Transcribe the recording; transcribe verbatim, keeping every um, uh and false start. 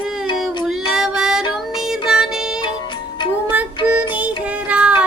உள்ளவரும் நீர்தானே, உமக்கு நிகராய்.